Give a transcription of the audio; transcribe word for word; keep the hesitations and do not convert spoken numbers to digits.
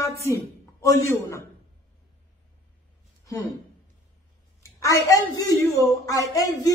Team, only una. Hmm. I envy you o, I envy.